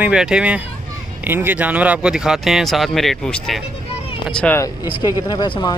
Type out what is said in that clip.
बैठे हुए हैं, इनके जानवर आपको दिखाते हैं, साथ में रेट पूछते हैं। अच्छा, इसके कितने पैसे मांग?